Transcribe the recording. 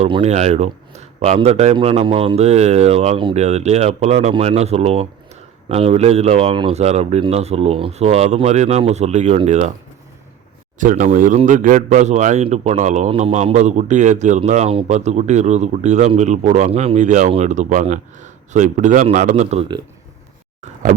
மணி ஆகிடும். இப்போ அந்த டைமில் நம்ம வந்து வாங்க முடியாது இல்லையா? அப்போல்லாம் நம்ம என்ன சொல்லுவோம், நாங்கள் வில்லேஜில் வாங்கினோம் சார் அப்படின்னு தான் சொல்லுவோம். ஸோ அது மாதிரி நம்ம சொல்லிக்க வேண்டியதான். சரி, நம்ம இருந்து கேட் பாஸ் வாங்கிட்டு போனாலும் நம்ம 50 குட்டி ஏற்றியிருந்தால் அவங்க 10 குட்டி 20 குட்டிக்கு தான் பில் போடுவாங்க, மீதி அவங்க எடுத்துப்பாங்க. ஸோ இப்படி தான் நடந்துகிட்ருக்கு.